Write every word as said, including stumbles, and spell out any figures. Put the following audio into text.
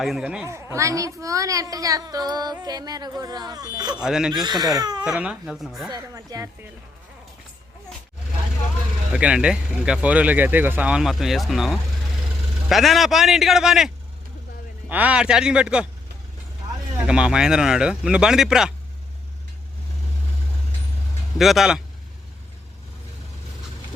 ఆగింది కానీ. మరి నీ ఫోన్ ఎట్ట చేస్తావు? కెమెరా కూడా రావట్లేదు. అదే నేను చూసుకుంటాను, సరేనా? వెళ్తున్నా మరి. సరే మరి, జాగ్రత్తగా వెళ్ళు. ఓకేనండి, ఇంకా ఫోర్ వీలర్కి అయితే ఇక సామాన్ మొత్తం వేసుకున్నాము. పెద్దనా పాని ఇంటికాడ పాని, ఆ, ఆడ ఛార్జింగ్ పెట్టుకో. ఇంకా మా మహేంద్ర ఉన్నాడు, నువ్వు బండి తిప్పురా. ఇదిగో తాళం.